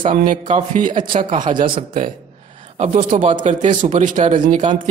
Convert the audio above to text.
सामने काफी अच्छा कहा जा सकता है। अब दोस्तों बात करते हैं सुपरस्टार रजनीकांत।